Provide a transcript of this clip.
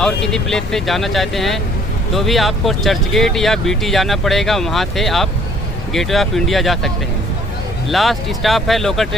और किसी प्लेस पे जाना चाहते हैं तो भी आपको चर्चगेट या बीटी जाना पड़ेगा, वहाँ से आप गेटवे ऑफ इंडिया जा सकते हैं। लास्ट स्टॉप है लोकल।